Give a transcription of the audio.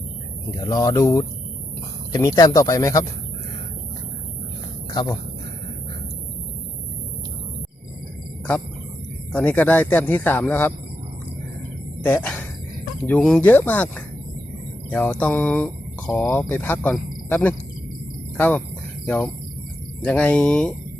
เดี๋ยวรอดู จะมีแต้มต่อไปไหมครับ ครับผม ครับ ตอนนี้ก็ได้แต้มที่3แล้วครับ แต่ ยุงเยอะมาก เดี๋ยวต้องขอไปพักก่อนแป๊บนึง ครับผมเดี๋ยว ยังไง